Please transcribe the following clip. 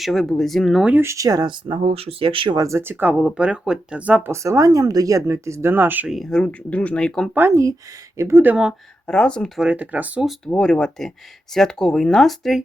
Що ви були зі мною. Ще раз наголошусь, якщо вас зацікавило, переходьте за посиланням, доєднуйтесь до нашої дружної компанії і будемо разом творити красу, створювати святковий настрій.